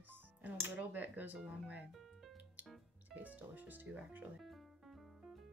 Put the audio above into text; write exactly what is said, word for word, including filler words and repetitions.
And a little bit goes a long way. Tastes delicious too, actually.